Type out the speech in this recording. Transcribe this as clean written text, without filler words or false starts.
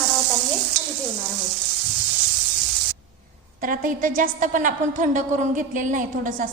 आहोत आणि हे खाली ठेवणार आहोत. तर आता इथं जास्त पण आपण थंड करून घेतलेलं नाही, थोडंसं.